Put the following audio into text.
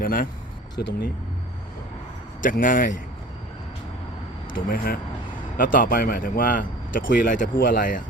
ดี๋ยวนะ คือตรงนี้ จะง่าย ถูกไหมฮะ แล้วต่อไปหมายถึงว่าจะคุยอะไรจะพูดอะไรอ่ะ